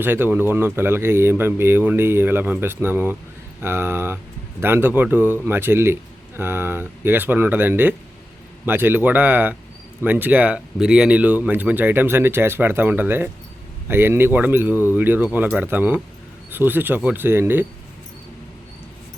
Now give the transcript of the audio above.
అయితే వండుకున్నాం. పిల్లలకి ఏం వండి ఎలా పంపిస్తున్నాము. దాంతోపాటు మా చెల్లి యుగేశ్వరం ఉంటుందండి. మా చెల్లి కూడా మంచిగా బిర్యానీలు మంచి మంచి ఐటమ్స్ అన్నీ చేసి పెడతా ఉంటుంది. అవన్నీ కూడా మీకు వీడియో రూపంలో పెడతాము, చూసి సపోర్ట్ చేయండి.